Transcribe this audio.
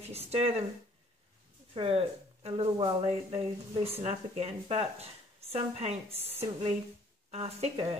If you stir them for a little while, they loosen up again, but some paints simply are thicker.